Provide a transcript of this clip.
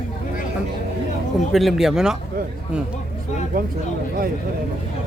มันเป็นเหลี่ยมๆไหมเนาะ สูงความสูงร้อยเท่าไหร่